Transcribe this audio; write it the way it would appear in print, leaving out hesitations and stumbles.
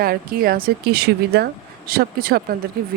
আর কি আছে, কি সুবিধা, সব কিছু আপনাদেরকে।